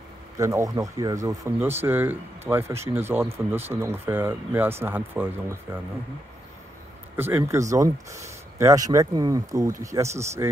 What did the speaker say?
Dann auch noch hier so von Nüsse, drei verschiedene Sorten von Nüssen, ungefähr mehr als eine Handvoll so ungefähr. Ne? Ist eben gesund. Ja, schmecken gut. Ich esse es.